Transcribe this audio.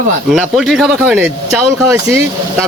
না, পোলট্রির খাবার খাওয়াই নাই, চাউল খাওয়াইছি।